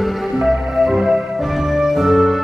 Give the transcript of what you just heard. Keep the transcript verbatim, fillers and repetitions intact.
(no speech)